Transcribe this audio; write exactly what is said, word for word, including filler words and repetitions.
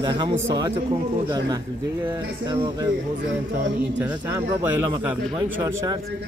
در همون ساعت کنکور در محدوده در واقع حوزه امتحانی اینترنت همراه با اعلام قبلی، با این چهار شرط.